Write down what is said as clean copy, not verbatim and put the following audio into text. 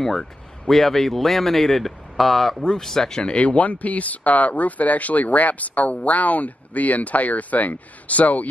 We have a laminated roof section, a one-piece roof that actually wraps around the entire thing. So